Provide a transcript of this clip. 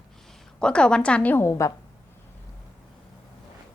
คนเกิดวันจันทร์นี่โหแบบ